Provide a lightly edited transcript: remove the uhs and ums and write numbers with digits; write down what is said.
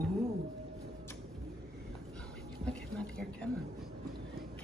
Ooh. Oh, look him up here, come on.